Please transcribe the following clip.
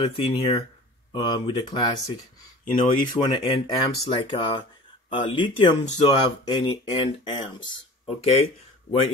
Thing here with the Classic, you know, if you want to end amps, like lithiums don't have any end amps, okay? When